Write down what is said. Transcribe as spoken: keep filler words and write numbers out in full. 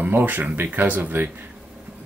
Motion because of the